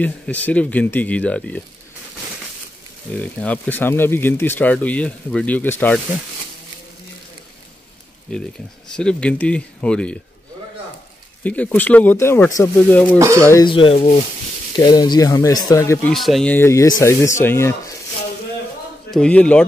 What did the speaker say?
ये सिर्फ गिनती की जा रही है। ये देखें आपके सामने अभी गिनती स्टार्ट हुई है वीडियो के स्टार्ट में। ये देखें सिर्फ गिनती हो रही है, ठीक है। कुछ लोग होते हैं व्हाट्सएप पे जो है वो चॉइस जो है वो कह रहे हैं जी हमें इस तरह के पीस चाहिए या ये साइजेस चाहिए, तो ये लॉट।